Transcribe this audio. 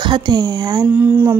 खाते हैं। एंड।